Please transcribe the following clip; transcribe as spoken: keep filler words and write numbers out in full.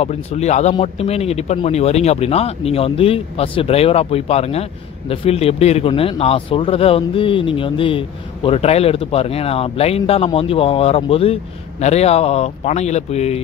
அப்படின்னு சொல்லி அதை மட்டுமே நீங்கள் டிபெண்ட் பண்ணி வரீங்க அப்படின்னா நீங்கள் வந்து ஃபஸ்ட்டு டிரைவராக போய் பாருங்கள், இந்த ஃபீல்டு எப்படி இருக்குன்னு. நான் சொல்கிறத வந்து நீங்கள் வந்து ஒரு ட்ரையல் எடுத்து பாருங்கள். நான் பிளைண்டாக நம்ம வந்து வரும்போது நிறையா பண இழப்பு.